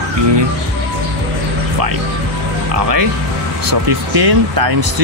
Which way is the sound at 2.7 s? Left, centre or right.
Right.